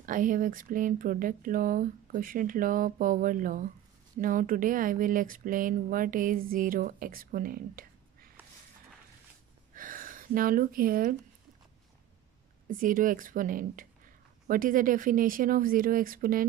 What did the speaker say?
I have explained product law, quotient law, power law. Now today I will explain what is zero exponent. Now look here, zero exponent. What is the definition of zero exponent?